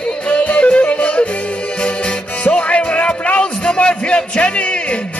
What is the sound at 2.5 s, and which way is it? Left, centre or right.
Music, left.